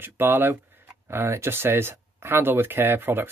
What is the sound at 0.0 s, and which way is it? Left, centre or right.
Speech, right.